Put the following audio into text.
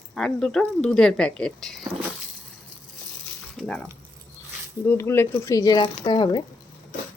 আর দুটো দুধের প্যাকেট। দাঁড়াও, দুধগুলো একটু ফ্রিজে রাখতে হবে।